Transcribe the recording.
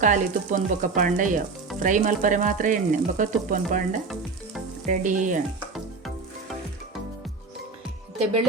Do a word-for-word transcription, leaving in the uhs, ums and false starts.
ಖಾಲಿ ತುಪ್ಪೊಂದು ಬೊಕ್ಕ ಪಾಂಡ ಯಾವ ಫ್ರೈ ಮಲ್ಪರೆ ಮಾತ್ರ ಎಣ್ಣೆ, ಬೊಕ್ಕ ತುಪ್ಪೊಂದು ಪಾಂಡ ರೆಡಿ. ಇತ್ತೆ. ಬೆಳ್ಳುಳ್ಳಿ.